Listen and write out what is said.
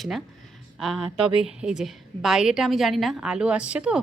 না। তবে এই যে বাইরেটা আমি জানি না আলো আসছে তো।